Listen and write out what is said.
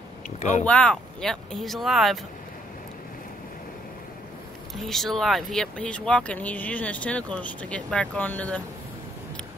Oh, wow. Yep, he's alive. He's alive. Yep, he's walking. He's using his tentacles to get back onto the...